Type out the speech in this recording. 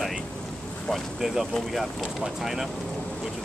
There's what we have called Spartina, which is